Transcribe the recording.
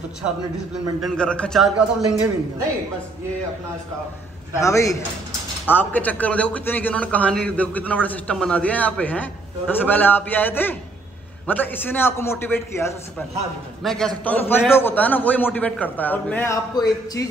अच्छा आपने discipline maintain कर रखा, 4 के बाद आप लेंगे भी नहीं। नहीं, बस ये अपना इसका। हाँ भाई, आपके चक्कर में देखो कितनी इन्होंने कहानी, देखो कितना बड़ा सिस्टम बना दिया यहाँ पे है। सबसे पहले आप ही आए थे, मतलब इसी ने आपको मोटिवेट किया है सबसे पहले। हाँ जी। मैं कह सकता हूँ जो फर्स्ट डॉग होता है ना वही मोटिवेट करता है। और मैं आपको एक चीज।